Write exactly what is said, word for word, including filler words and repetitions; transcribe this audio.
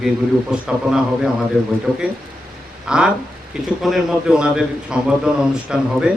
এগুলি উপস্থাপনা হবে আমাদের বৈঠকে। আর কিছুক্ষণের মধ্যে ওনাদের সংবর্ধনা অনুষ্ঠান হবে।